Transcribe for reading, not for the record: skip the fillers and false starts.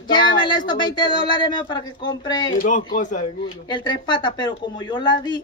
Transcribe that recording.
Llévamele estos $20, mío, para que compre Y dos cosas en uno. El tres patas, pero como yo la vi.